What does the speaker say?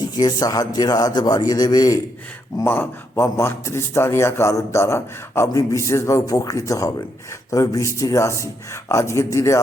দিকে সাহায্যের হাত বাড়িয়ে দেবে। মা বা মাতৃস্থানীয় কারোর দ্বারা আপনি বিশেষভাবে উপকৃত হবেন। তবে বৃশ্চিক রাশি, আজকের দিনে।